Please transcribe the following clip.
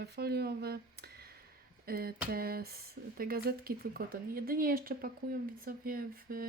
Foliowe te gazetki, tylko ten. Jedynie jeszcze pakują widzowie w